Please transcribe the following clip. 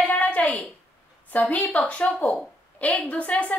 जाना चाहिए। सभी पक्षों को एक दूसरे से।